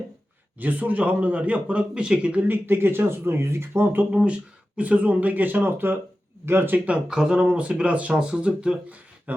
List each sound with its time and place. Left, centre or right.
0.6 s speech: right
2.5 s speech: right
4.1 s speech: right
6.7 s speech: right